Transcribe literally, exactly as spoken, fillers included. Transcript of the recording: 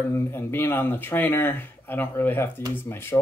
And, and being on the trainer, I don't really have to use my shoulder.